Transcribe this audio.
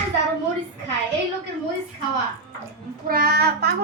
আরো মরিচ খায়, এই লোকের মরিচ খাওয়া পুরা পাগল।